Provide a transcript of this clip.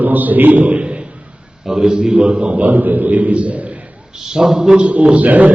صحیح ہوئے، اگر اس دی ورتوں غلط ہے تاں ایہہ وی زہر ہے۔ سب کجھ اوہ زہر۔